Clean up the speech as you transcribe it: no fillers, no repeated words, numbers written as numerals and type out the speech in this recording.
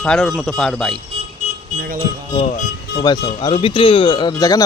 পাহাড়র মতো পাহাড় ভাই। মেঘালয়। ও ভাই চাও, আর ভিতরে জাগা না।